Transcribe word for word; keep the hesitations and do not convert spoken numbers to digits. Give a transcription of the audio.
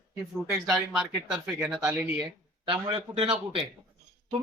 ही फ्रुटेक्स डाळिंब मार्केट तर्फे घेण्यात आलेली आहे. त्यामुळे कुठे ना कुठे.